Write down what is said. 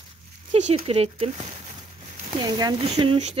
Teşekkür ettim. Yengem düşünmüştü.